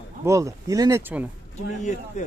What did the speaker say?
Bo'ldi. Yili nechi buni? 2007.